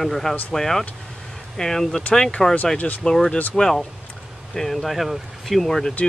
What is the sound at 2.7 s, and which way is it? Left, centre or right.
Speech, left.